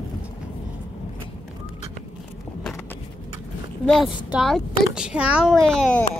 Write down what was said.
Let's start the challenge.